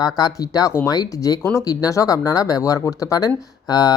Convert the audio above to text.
কাকা, থিটা, ওমাইট যে কোনো কীটনাশক আপনারা ব্যবহার করতে পারেন।